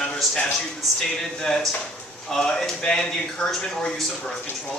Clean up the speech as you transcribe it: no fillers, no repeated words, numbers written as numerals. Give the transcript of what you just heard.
Under a statute that stated that it banned the encouragement or use of birth control.